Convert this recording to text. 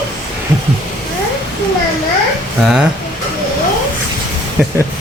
Mama? Ha?